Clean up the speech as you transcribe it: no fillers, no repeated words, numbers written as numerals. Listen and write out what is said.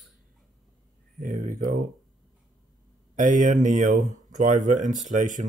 Here we go. Ayaneo driver installation